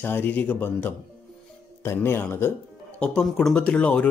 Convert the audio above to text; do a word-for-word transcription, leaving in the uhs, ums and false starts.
ശാരീരിക ബന്ധം തന്നെയാണത്. ഒപ്പം കുടുംബത്തിലുള്ള ഓരോ